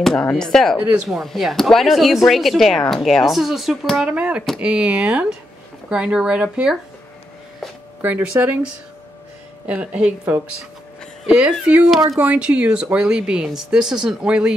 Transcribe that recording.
On. Yes, so it is warm. Yeah. Why don't you break it down, Gail? This is a Superautomatic, and grinder right up here. Grinder settings. And hey, folks, if you are going to use oily beans, this is an oily